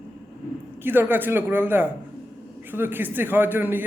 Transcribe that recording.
কী দরকার ছিল কুণালদা শুধু খিস্তি খাওয়ার জন্য নিজে?